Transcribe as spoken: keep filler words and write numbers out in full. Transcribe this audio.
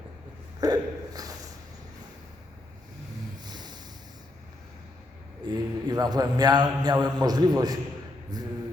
I, i wam powiem, mia, miałem możliwość.